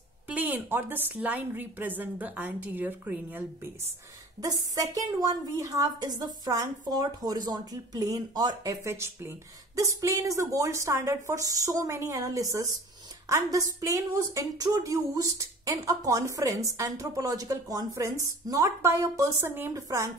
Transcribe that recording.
Plane or this line represent the anterior cranial base. The second one we have is the Frankfort horizontal plane or FH plane. This plane is the gold standard for so many analysis, and this plane was introduced in a conference, anthropological conference, not by a person named Frankfort.